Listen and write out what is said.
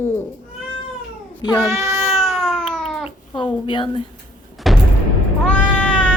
미안. 어우, 미안해.